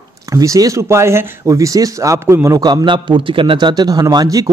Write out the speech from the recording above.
विशेष उपाय है और विशेष आप कोई मनोकामना पूर्ति करना चाहते हैं तो हनुमान जी को।